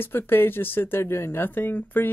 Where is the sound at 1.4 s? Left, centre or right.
Left.